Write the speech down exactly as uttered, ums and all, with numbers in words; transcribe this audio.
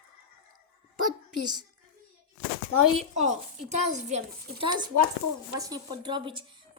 Podpis. No i o, i teraz wiem. I teraz łatwo właśnie podrobić.